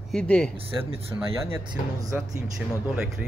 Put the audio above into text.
Ide. U sedmicu na janjetinu, zatim ćemo dole krenuti.